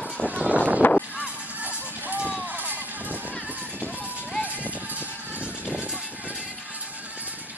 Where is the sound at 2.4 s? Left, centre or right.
Right.